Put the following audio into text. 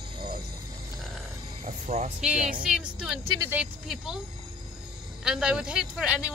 A frost giant? He seems to intimidate people, and I would hate for anyone.